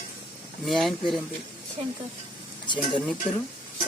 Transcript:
మీ ఆయన పేరు ఏం పేరు? శంకర్. శంకర్. నీ పేరు?